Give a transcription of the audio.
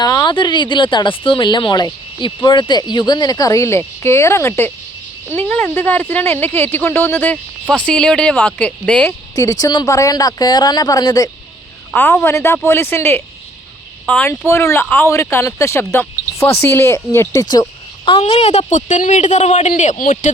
യാതൊരു രീതിയിലുള്ള തടസ്സവുമില്ല മോളെ. ഇപ്പോഴത്തെ യുഗം നിനക്കറിയില്ലേ? കേറങ്ങട്ട്. നിങ്ങൾ എന്ത് കാര്യത്തിനാണ് എന്നെ കയറ്റിക്കൊണ്ടുപോകുന്നത്? ഫസീലയുടെ വാക്ക്. ദേ തിരിച്ചൊന്നും പറയണ്ട, കേറാനാ പറഞ്ഞത്. ആ വനിതാ പോലീസിന്റെ ആൺപോലുള്ള ആ ഒരു കനത്ത ശബ്ദം ഫസീലയെ ഞെട്ടിച്ചു. അങ്ങനെ അതാ പുത്തൻ വീട് തറവാടിന്റെ മുറ്റത്ത്.